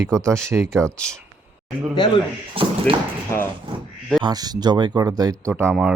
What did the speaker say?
কথা সেই কাজ। হাঁস জবাই করার দায়িত্বটা আমার।